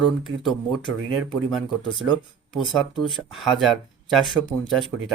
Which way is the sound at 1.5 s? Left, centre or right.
Centre.